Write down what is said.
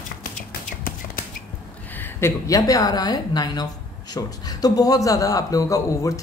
देखो यहाँ पे आ रहा है 9 ऑफ शॉर्ट्स, तो बहुत ज़्यादा आप लोगों का ओवर।